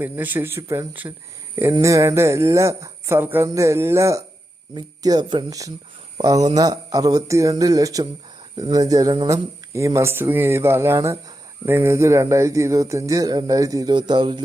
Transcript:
ഭിന്നശേഷി പെൻഷൻ എന്ന് വേണ്ട എല്ലാ സർക്കാരിന്റെ എല്ലാ മിക്ക പെൻഷൻ വാങ്ങുന്ന 62 ലക്ഷം ജനങ്ങളും ഈ മസ്റ്ററിങ് ചെയ്താലാണ് നിങ്ങൾക്ക് 2025 2026-ൽ.